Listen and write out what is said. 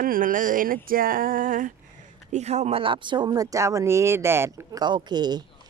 เลยนะจ๊ะ ที่เข้ามารับชมนะจ๊ะวันนี้แดดก็โอเค